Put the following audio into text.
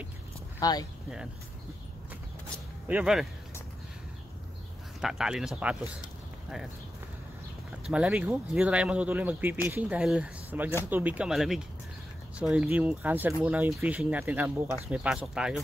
Hi. Ayan. Oh, your brother. Tatali na sapatos. Ayan. At malamig ho. Hindi na tayo matutuloy magpi-fishing dahil pag nasa tubig ka, malamig. So hindi mo cancel muna yung fishing natin bukas. May pasok tayo.